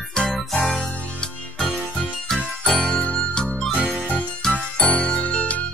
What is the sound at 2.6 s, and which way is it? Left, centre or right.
Jingle, centre.